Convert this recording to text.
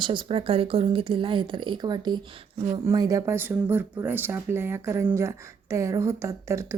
अशाच प्रकारे करून घेतलेला आहे. तर एक वाटी मैद्यापासून भरपूर अशा आपल्या या करंज्या तयार होतात. तर.